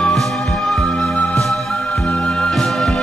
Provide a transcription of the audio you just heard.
(no speech)